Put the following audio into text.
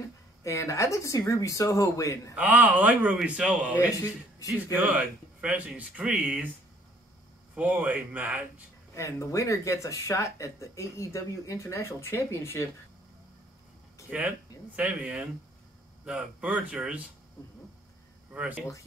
And I'd like to see Ruby Soho win. Oh, I like Ruby Soho. Yeah, she's good. Fresh Squeeze, four-way match. And the winner gets a shot at the AEW International Championship. Kip Sabian, the Butchers versus.